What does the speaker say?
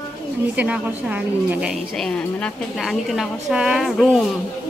Andito na ako sa linya, guys. Ayan, malapit na. Andito na ako sa room.